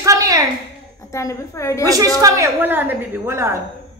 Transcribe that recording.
Come here. I time before. Wish, come here. Hold on, baby. Hold on.